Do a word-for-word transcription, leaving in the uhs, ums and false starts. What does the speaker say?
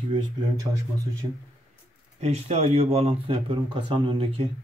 U S B'lerin çalışması için. H D audio bağlantısını yapıyorum. Kasanın önündeki.